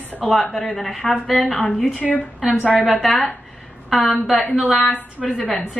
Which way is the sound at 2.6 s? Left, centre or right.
Left.